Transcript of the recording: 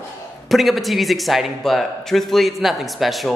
Putting up a TV is exciting, but truthfully, it's nothing special.